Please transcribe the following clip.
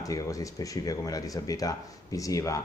Così specifiche come la disabilità visiva.